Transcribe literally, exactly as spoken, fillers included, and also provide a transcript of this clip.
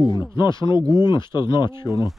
Govna. Znaš ono guvno šta znači ono?